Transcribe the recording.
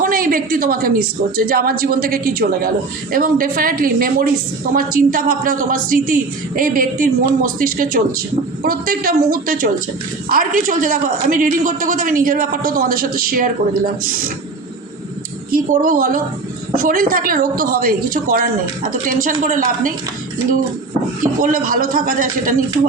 এই ব্যক্তি তোমাকে মিস করছে যে আমার জীবন থেকে কি চলে গেল। এবং ডেফিনেটলি মেমোরিজ, তোমার চিন্তা ভাবনা, তোমার স্মৃতি এই ব্যক্তির মন মস্তিষ্কে চলছে, প্রত্যেকটা মুহূর্তে চলছে। আর কি চলছে দেখো, আমি রিডিং করতে করতে আমি নিজের ব্যাপারটাও তোমাদের সাথে শেয়ার করে দিলাম। কি করবো বলো, শরীর থাকলে রোগ তো হবেই, কিছু করার নেই, এত টেনশন করে লাভ নেই। কিন্তু কী করলে ভালো থাকা যায় সেটা নিয়ে একটু।